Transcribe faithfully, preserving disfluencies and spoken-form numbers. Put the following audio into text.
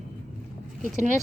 Kitchen waste.